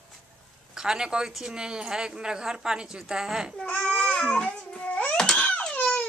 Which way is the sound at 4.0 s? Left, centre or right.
Centre.